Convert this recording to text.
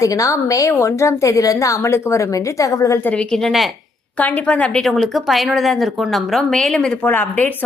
மே 1ஆம் தேதியிலிருந்து அமலுக்கு வரும் என்று தகவல்கள் தெரிவிக்கின்றன. கண்டிப்பா அந்த அப்டேட் உங்களுக்கு பயனுள்ளதாக இருந்திருக்கும் நம்புறோம். மேலும் இது போல அப்டேட்ஸ்.